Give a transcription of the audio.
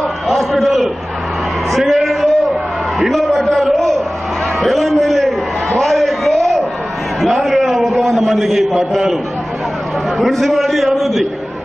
Hospital, సింగరేణిలో ఇళ్ల పట్టాలు, ఎల్లంపల్లి ప్రాజెక్టులో 4100 మందికి పట్టాలు, మున్సిపాలిటీ అభివృద్ధి.